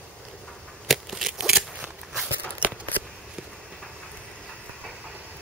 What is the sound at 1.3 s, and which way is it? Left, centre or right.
Scissors, right.